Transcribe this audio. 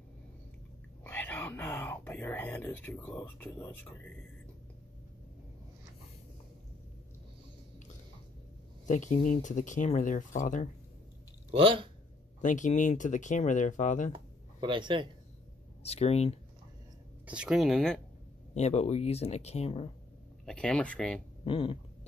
I don't know, but your hand is too close to the screen. Think you mean to the camera there, Father. What? Think you mean to the camera there, Father. What'd I say? Screen. It's a screen, isn't it? Yeah, but we're using a camera. A camera screen.